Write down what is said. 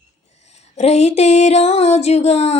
రైతే రాజుగా.